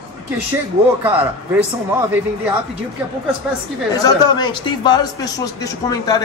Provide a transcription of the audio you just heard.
Porque chegou, cara, versão nova, vai vender rapidinho, porque é poucas peças que vem, né, Exatamente, tem várias pessoas que deixam comentário.